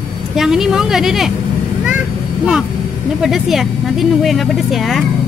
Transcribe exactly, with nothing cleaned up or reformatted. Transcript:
Yang ini mau nggak, Dedek? Mau. Ini pedes ya? Nanti nunggu yang nggak pedes ya.